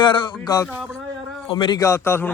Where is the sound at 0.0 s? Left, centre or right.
Centre.